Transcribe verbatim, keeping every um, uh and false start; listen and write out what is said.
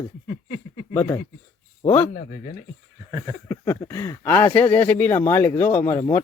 બધાય હો. આ છે જેસીબી ના માલિક, જો અમારે મોટા.